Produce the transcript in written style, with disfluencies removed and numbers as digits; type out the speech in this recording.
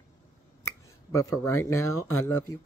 But for right now, I love you.